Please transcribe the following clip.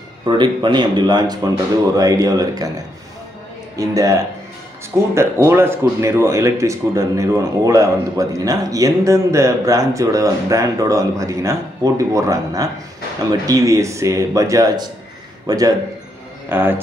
Product பண்ணி அப்படி launch பண்ணுறது ஒரு ஐடியாவில் இருக்காங்க. இந்த ஸ்கூட்டர் ஓலா ஸ்கூட் நிறுவனம், எலக்ட்ரிக் ஸ்கூட்டர் நிறுவனம் ஓலா வந்து பார்த்திங்கன்னா எந்தெந்த பிராண்டோட வந்து பார்த்திங்கன்னா போட்டி போடுறாங்கன்னா நம்ம டிவிஎஸ்ஸு, பஜாஜ்.